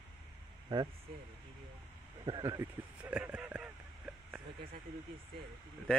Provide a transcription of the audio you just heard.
Hah? Sebagai satu lukisan.